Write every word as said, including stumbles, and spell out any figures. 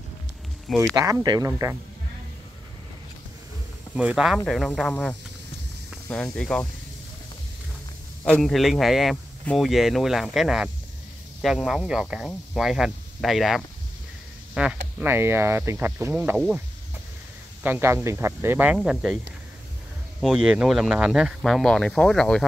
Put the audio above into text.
mười tám triệu năm trăm. mười tám triệu năm trăm ha. Nè anh chị coi. Ưng thì liên hệ em, mua về nuôi làm cái nền. Chân móng giò cẳng, ngoại hình đầy đạm. Ha, cái này à, tiền thịt cũng muốn đủ rồi. Cân cân tiền thịt để bán cho anh chị. Mua về nuôi làm nền ha, mà con bò này phối rồi thôi.